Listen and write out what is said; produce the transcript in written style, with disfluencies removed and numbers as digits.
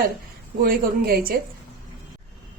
गोळे करून घ्यायचे.